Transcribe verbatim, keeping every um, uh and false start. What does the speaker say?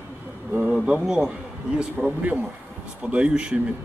Давно есть проблема с подающими.